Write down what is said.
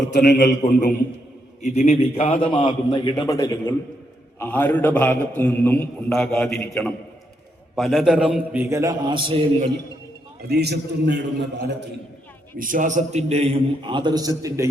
പ്രവർത്തനങ്ങൾ കൊണ്ടും ഇതിന് വിഘാതമാകുന്ന ഇടപെടലുകൾ ആരുടെ ഭാഗത്തു നിന്നും ഉണ്ടാകാതിരിക്കണം. പലതരം വികല ആശയങ്ങൾ അതീശത്വം നേടുന്ന കാലത്ത് വിശ്വാസത്തിന്റെയും ആദർശത്തിന്റെയും.